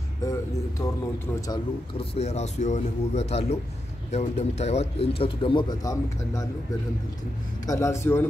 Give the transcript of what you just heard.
ቶርኖ እንትኖች አሉ። ቅርጹ የራሱ የሆነ ውበት አለው። ያው እንደምታዩት እንጨቱ ደግሞ በጣም ቀላል ነው። በደንብ እንትን ቀላል ሲሆንም።